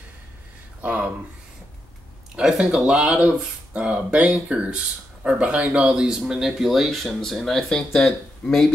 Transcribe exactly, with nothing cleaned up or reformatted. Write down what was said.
Um, I think a lot of uh, bankers are behind all these manipulations, and I think that maybe.